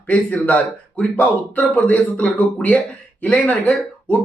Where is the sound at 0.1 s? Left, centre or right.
Left.